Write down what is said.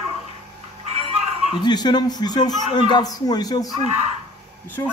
Il dit, je suis un homme fou, je suis un gars fou, hein, je suis un fou. Je suis un